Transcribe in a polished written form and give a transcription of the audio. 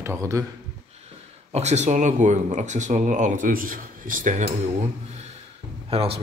Otağıdır. Aksesuarlar qoyulmur. Aksesuarlar alıcı öz istəyinə uyğun hər hansı.